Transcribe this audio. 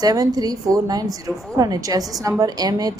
734904 અને chassis number MA.